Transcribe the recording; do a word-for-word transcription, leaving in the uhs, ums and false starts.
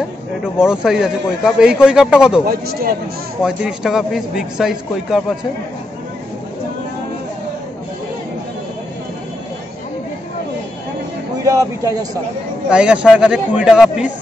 একটু বড় সাইজ আছে কই কাপ। এই কই কাপটা কত? পঁয়ত্রিশ টাকা piece, big size কই কাপ আছে। কুড়ি টাকা piece tiger shark. Tiger shark আছে কুড়ি টাকা পিস।